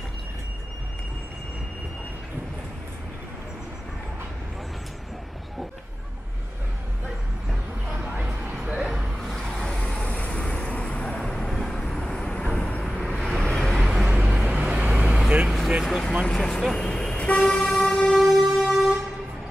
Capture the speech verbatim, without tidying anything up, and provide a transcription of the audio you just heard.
Stagecoach Manchester.